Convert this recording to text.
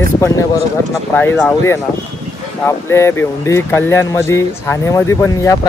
पडण्याबरोबर ना प्राईज आवडी आहे ना, आपले भिवंडी कल्याणमध्ये ठाणेमध्ये पण या.